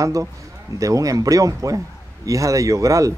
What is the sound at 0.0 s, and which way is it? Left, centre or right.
Speech, right.